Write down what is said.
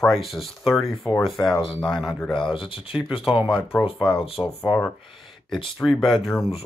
Price is $34,900. It's the cheapest home I profiled so far. It's 3 bedrooms,